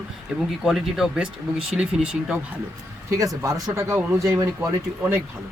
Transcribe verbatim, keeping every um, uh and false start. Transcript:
এবং কি কোয়ালিটিটাও বেস্ট এবং কি শিলি ফিনিশিংটাও ভালো, ঠিক আছে? বারোশো টাকা অনুযায়ী মানে কোয়ালিটি অনেক ভালো।